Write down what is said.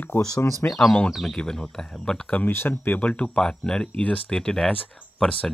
Questions में amount में given होता है, but commission payable to partner is stated as percent.